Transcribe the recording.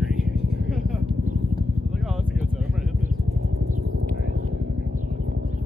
I was like, oh, that's a good set. I'm gonna hit this.